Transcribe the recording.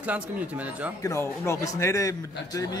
Clans Community Manager. Genau, und auch ein bisschen Hay Day mit Jamie.